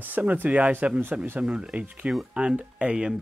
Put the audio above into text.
Similar to the i7-7700HQ and AMD.